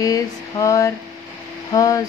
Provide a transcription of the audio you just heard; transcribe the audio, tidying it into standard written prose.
His, her, hers.